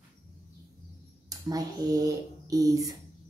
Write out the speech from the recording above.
My hair is